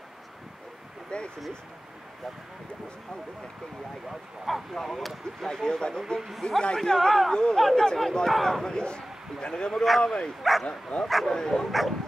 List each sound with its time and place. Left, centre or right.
1.1 s speech: left
4.5 s speech: centre
5.5 s a man's voice: centre
6.9 s speech: centre
8.6 s a man's voice: left
10.4 s speech: centre
10.7 s a man's voice: left
11.6 s speech: centre